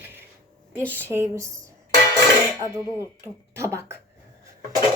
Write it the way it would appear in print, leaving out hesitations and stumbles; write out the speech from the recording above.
Bir şeyimiz. Şey adını unuttum. Tabak.